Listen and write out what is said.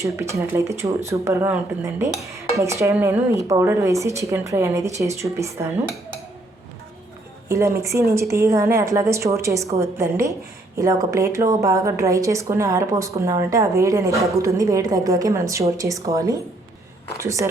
చూపించినట్లయితే సూపర్గా ఉంటుందండి. Next time నేను ఈ పౌడర్ వేసి చికెన్ ఫ్రై అనేది చేసి చూపిస్తాను. ఇలా మిక్సీ నుంచి తీయగానే అట్లాగే స్టోర్ చేసుకోవద్దండి. ఇలా ఒక ప్లేట్లో బాగా డ్రై చేసుకొని ఆరపోసుకున్నామంటే ఆ వేడి అనేది తగ్గుతుంది. వేడి తగ్గాకే మనం స్టోర్ చేసుకోవాలి. చూసారు.